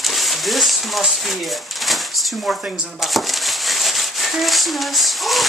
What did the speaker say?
This must be it. There's two more things in the box. Christmas.